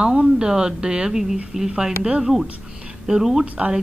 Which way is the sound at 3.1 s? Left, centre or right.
Centre.